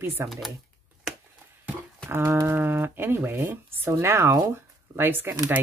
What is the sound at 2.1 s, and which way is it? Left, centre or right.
Speech, right.